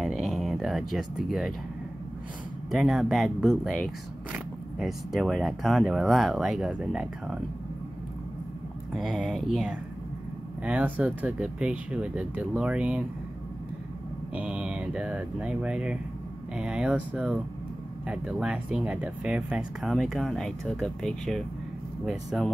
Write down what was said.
And Just the Good. They're not bad bootlegs. Because there were that con, there were a lot of Legos in that con. Yeah. I also took a picture with the DeLorean and Knight Rider. And I also, at the last thing at the Fairfax Comic Con, I took a picture with someone.